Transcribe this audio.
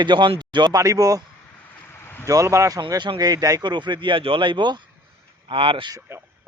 যখন জল বাড়িব, জল বাড়ার সঙ্গে সঙ্গে এই ডাইকর উপরে দিয়া জল আইব আর।